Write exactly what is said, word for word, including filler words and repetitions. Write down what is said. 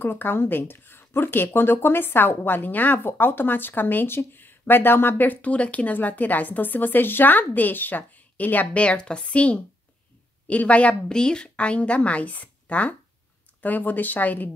Colocar um dentro. Porque quando eu começar o alinhavo, automaticamente vai dar uma abertura aqui nas laterais. Então, se você já deixa ele aberto assim, ele vai abrir ainda mais, tá? Então, eu vou deixar ele.